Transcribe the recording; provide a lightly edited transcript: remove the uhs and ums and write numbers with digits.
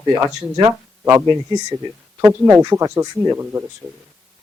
Açınca Rabbini hissediyor. Topluma ufuk açılsın diye bunu böyle söylüyorum.